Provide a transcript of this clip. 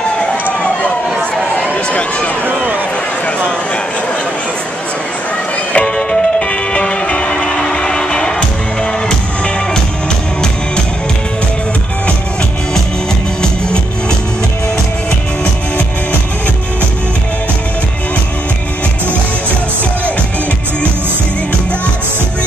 Just got shot.